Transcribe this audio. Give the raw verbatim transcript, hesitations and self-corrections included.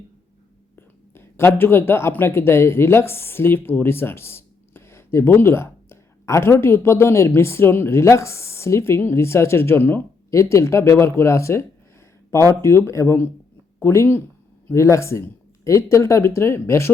কার্যকারিতা আপনাকে দেয় রিল্যাক্স, স্লিপ ও রিসার্চ। বন্ধুরা, আঠারোটি উৎপাদনের মিশ্রণ রিল্যাক্স স্লিপিং রিসার্চের জন্য এই তেলটা ব্যবহার করে আছে পাওয়ার টিউব এবং কুলিং রিল্যাক্সিং। এই তেলটার ভিতরে ভেষজ।